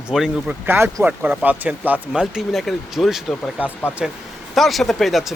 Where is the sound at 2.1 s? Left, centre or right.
Centre.